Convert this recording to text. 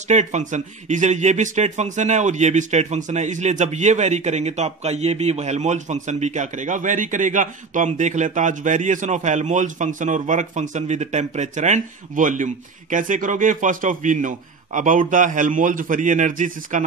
State function, इसलिए ये भी स्टेट फंक्शन है और ये भी स्टेट फंक्शन है, इसलिए जब ये वेरी करेंगे तो आपका ये भी हेल्महोल्ट्ज फंक्शन भी क्या करेगा, वेरी करेगा। तो हम देख लेते हैं आज variation of Helmholtz function और work function with temperature and volume कैसे करोगे। First of we know about the Helmholtz free energy, इसका।